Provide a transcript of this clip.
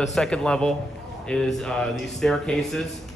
The second level is these staircases.